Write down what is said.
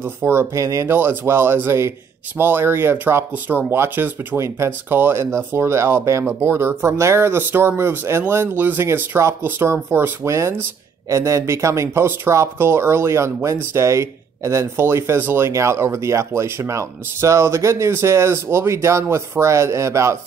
The Florida Panhandle, as well as a small area of tropical storm watches between Pensacola and the Florida-Alabama border. From there, the storm moves inland, losing its tropical storm force winds, and then becoming post-tropical early on Wednesday, and then fully fizzling out over the Appalachian Mountains. So the good news is we'll be done with Fred in about